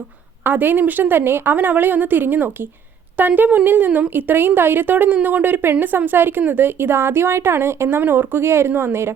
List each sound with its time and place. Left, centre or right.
0.4 s a woman's voice: right